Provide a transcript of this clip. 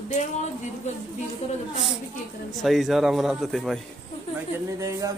सही सर, राम राम तो थे भाई। मैं चलने देगा।